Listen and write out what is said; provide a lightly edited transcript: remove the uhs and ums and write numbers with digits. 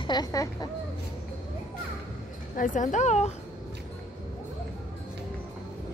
Mas andou.